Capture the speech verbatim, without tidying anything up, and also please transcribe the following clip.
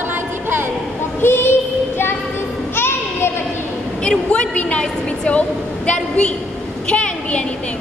Mighty pen for peace, justice, and liberty. It would be nice to be told that we can be anything.